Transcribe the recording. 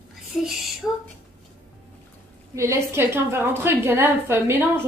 C'est chaud. Mais laisse quelqu'un faire un truc, Diana, mélange.